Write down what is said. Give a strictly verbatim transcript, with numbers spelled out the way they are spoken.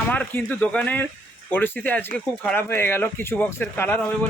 আমার কিন্তু দোকানের পরিস্থিতি আজকে খুব খারাপ হয়ে গেল। কিছু বক্সের কালার হবে বলে।